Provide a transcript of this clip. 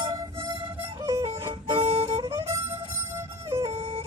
(no speech)